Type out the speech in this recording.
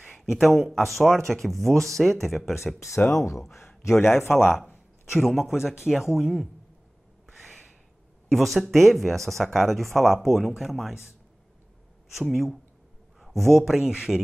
Então, a sorte é que você teve a percepção, João, de olhar e falar, tirou uma coisa que é ruim. E você teve essa sacada de falar, pô, não quero mais. Sumiu. Vou preencher.